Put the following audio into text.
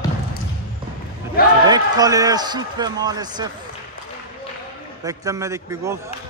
Direkt kaleye şut ve maalesef beklenmedik bir gol.